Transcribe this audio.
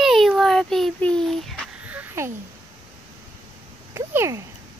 There you are, baby. Hi. Come here.